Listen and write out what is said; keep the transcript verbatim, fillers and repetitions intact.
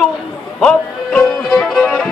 Hop.